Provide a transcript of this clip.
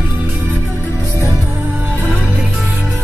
Только пустота внутри.